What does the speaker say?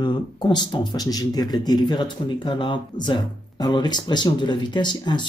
constante، فاش نجي ندير la dérivée غتكون égale à 0. Alors l'expression de la vitesse 1.